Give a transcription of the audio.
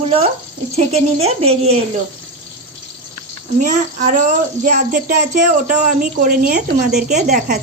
ছেঁকে নিলে বেরিয়ে এলো। আমি আরও যে অর্ধেকটা আছে ওটাও আমি করে নিয়ে তোমাদেরকে দেখাচ্ছি।